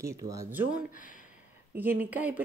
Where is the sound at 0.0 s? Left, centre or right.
Centre.